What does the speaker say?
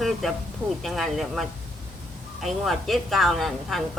ยจะพูดอย่างนั้นแหละมา ไอ้งวด79นั่นท่าน